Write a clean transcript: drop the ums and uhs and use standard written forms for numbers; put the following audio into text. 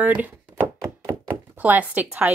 Plastic type.